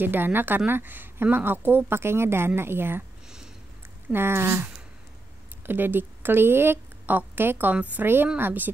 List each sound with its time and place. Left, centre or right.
0.0 s speech: right
4.1 s speech: right
5.7 s a woman's voice: right